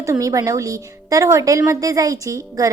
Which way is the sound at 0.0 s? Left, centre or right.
Right.